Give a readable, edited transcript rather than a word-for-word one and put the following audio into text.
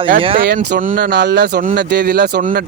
வேட்டையன் சொன்ன நாள்ல, சொன்ன தேதியில, சொன்ன.